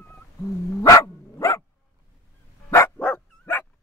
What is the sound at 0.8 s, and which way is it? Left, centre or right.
Dog, left.